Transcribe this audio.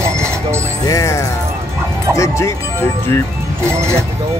Yeah. Dig deep, dig deep, dig deep.